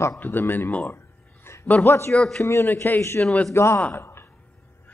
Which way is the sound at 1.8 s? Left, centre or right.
Left.